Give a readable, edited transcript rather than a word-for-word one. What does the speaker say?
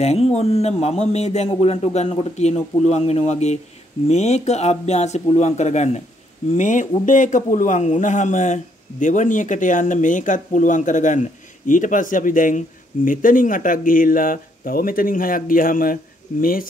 දැන් ඔන්න මම මේ දැන් ඔයගොල්ලන්ට උගන්වනකොට කියන පුළුවන් වෙනවා වගේ මේක අභ්‍යාසය පුළුවන් කරගන්න. මේ උඩ එක පුළුවන් වුණාම දෙවනි එකට යන්න මේකත් පුළුවන් කරගන්න. ඊට පස්සේ අපි දැන් මෙතනින් 8ක් ගිහිල්ලා තව මෙතනින් 6ක් ගියහම මේ.